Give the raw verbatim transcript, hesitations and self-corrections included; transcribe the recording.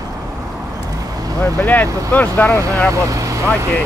Ой, блядь, тут тоже дорожная работа. Ну окей.